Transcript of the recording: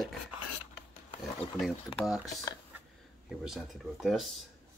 And opening up the box, you're presented with this.